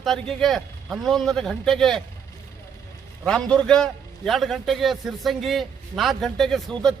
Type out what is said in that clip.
ತಾರೀಕಿಗೆ 11 ಗಂಟೆಗೆ ರಾಮದುರ್ಗ, 2 ಗಂಟೆಗೆ ಸಿರ್ಸಂಗಿ, 4 ಗಂಟೆಗೆ ಸೌದತ್ತಿ.